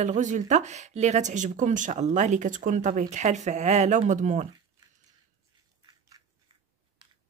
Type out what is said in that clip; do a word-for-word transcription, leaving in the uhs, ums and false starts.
ال résultat اللي غتعجبكم ان شاء الله، اللي كتكون بطبيعة الحال فعاله ومضمونه.